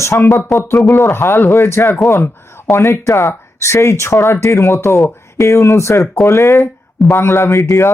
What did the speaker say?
সংবাদপত্রগুলোর হাল হয়েছে এখন অনেকটা সেই ছড়াটির মতো, ইউনূসের কোলে বাংলা মিডিয়া।